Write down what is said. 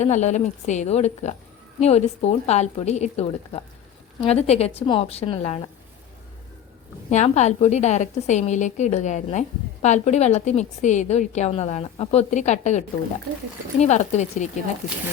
നല്ലപോലെ മിക്സ് ചെയ്ത് കൊടുക്കുക. ഇനി ഒരു സ്പൂൺ പാൽപ്പൊടി ഇട്ട് കൊടുക്കുക. അത് തികച്ചും ഓപ്ഷണലാണ്. ഞാൻ പാൽപ്പൊടി ഡയറക്റ്റ് സേമിയയിലേക്ക് ഇടുകയായിരുന്നേ. പാൽപ്പൊടി വെള്ളത്തിൽ മിക്സ് ചെയ്ത് ഒഴിക്കാവുന്നതാണ്. അപ്പോൾ ഒത്തിരി കട്ട കിട്ടൂല. ഇനി വറുത്ത് വെച്ചിരിക്കുന്ന കിസ്മിസ്.